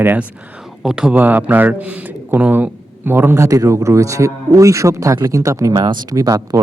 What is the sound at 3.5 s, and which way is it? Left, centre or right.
A man's voice, right.